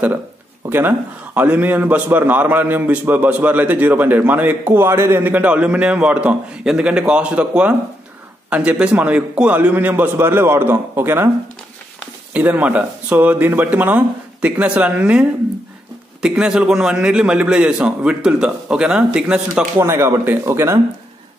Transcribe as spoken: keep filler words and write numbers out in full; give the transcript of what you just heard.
ఓకేనా? Aluminium bus bar, normal aluminium bus bus బార్లు అయితే zero point eight. మనం ఎక్కువ వాడేది ఎందుకంటే అల్యూమినియం వాడతాం, ఎందుకంటే కాస్ట్ తక్కువ అని చెప్పేసి మనం ఎక్కువ అల్యూమినియం బస్ బార్లే వాడతాం. ఓకేనా? ఇదనమాట. సో దీన్ని బట్టి మనం థిక్నెస్లు అన్ని థిక్నెస్లు కొన్ని అన్నిటిని మల్టిప్లై చేసాం విడ్తులతో. ఓకేనా? థిక్నెస్లు తక్కువ ఉన్నాయి కాబట్టి. ఓకేనా?